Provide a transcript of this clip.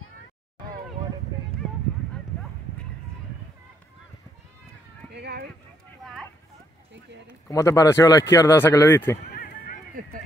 ¿Cómo te pareció la izquierda esa que le diste?